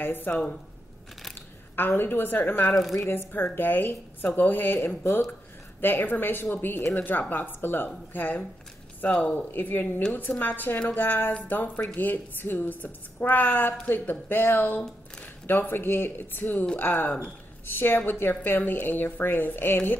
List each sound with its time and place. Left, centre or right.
0.0 s a woman's voice: left
0.3 s speech: left
1.8 s speech: left
2.7 s speech: centre
3.1 s speech: left
9.1 s speech: left
9.5 s speech: left